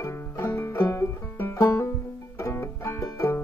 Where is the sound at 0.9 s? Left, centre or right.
Left.